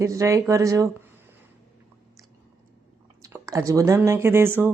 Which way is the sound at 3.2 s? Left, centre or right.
Centre.